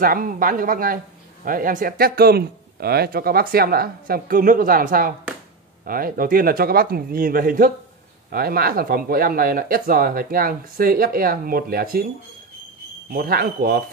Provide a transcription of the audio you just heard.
Dám bán cho các bác ngay. Đấy, em sẽ test cơm đấy, cho các bác xem đã, xem cơm nước nó ra làm sao. Đấy, đầu tiên là cho các bác nhìn về hình thức. Đấy, mã sản phẩm của em này là SR-CFE 109, một hãng của.